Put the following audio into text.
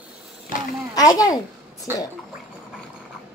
I got a 2.